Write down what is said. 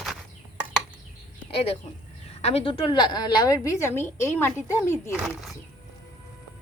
এই দেখুন, আমি দুটো লাউয়ের বীজ আমি এই মাটিতে আমি দিয়ে দিচ্ছি।